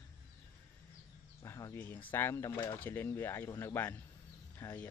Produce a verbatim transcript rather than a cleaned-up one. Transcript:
បាទឲ្យវារៀងសើមដើម្បីឲ្យចលិនវាអាចរស់នៅបានហើយ។